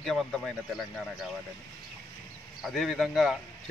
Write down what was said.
ఆరోగ్యవంతమైన తెలంగాణ కావాలని, అదేవిధంగా.